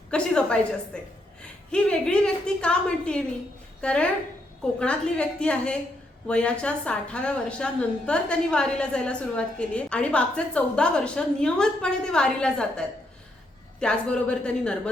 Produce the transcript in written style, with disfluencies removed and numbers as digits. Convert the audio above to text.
कशी जपायची असते. ही वेगळी व्यक्ती का म्हणतेय मी? कारण कोकणातली व्यक्ती आहे. वयाच्या 60व्या वर्षानंतर त्यांनी वारीला जायला सुरुवात केली आहे आणि मागचे 14 वर्ष नियमितपणे ते वारीला जात आहेत. त्याचबरोबर त्यांनी नर्मदा